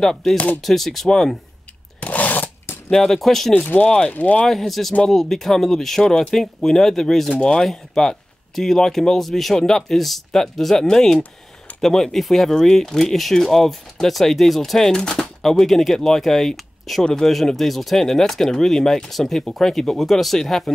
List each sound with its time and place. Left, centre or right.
0.0 s speech: centre
2.0 s a sound: left
2.9 s speech: centre
3.6 s speech: left
4.5 s speech: centre
7.3 s speech: centre